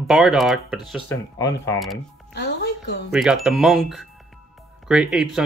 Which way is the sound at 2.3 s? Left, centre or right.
Left.